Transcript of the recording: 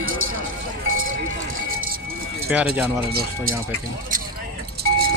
प्यारे जानवर है दोस्तों यहाँ पे।